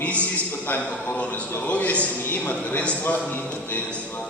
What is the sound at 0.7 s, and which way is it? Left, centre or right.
A man's voice, left.